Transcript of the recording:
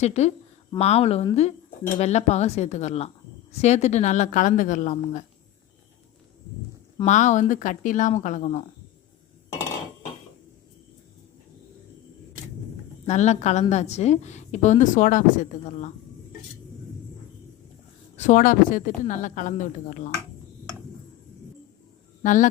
வச்சுட்டு மாவில் வந்து இந்த வெள்ளைப்பாகை சேர்த்துக்கிறலாம். சேர்த்துட்டு நல்லா கலந்துக்கிறலாமுங்க. மாவு வந்து கட்டி இல்லாமல் கலக்கணும். நல்லா கலந்தாச்சு. இப்போ வந்து சோடாப்பு சேர்த்துக்கிறலாம். சோடாப்பு சேர்த்துட்டு நல்லா கலந்து விட்டுக்கிறலாம். நல்லா.